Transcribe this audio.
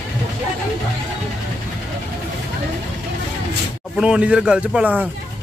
आपनू उन्नी देर गल च पला।